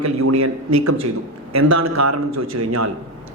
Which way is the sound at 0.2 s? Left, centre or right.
Right.